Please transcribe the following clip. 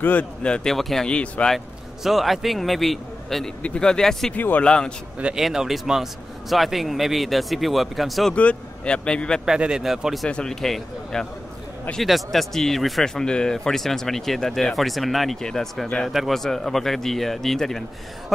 Good the Devil Canyon is, right? So I think maybe because the CPU will launch at the end of this month, so I think maybe the CPU will become so good, yeah, maybe better than the 4770K. Yeah. Actually, that's the refresh from the 4770K, that the 4790K. That was about the Intel event.